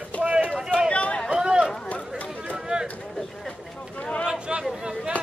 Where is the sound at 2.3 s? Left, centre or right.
Right.